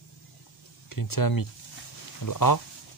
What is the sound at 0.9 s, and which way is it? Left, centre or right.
Speech, left.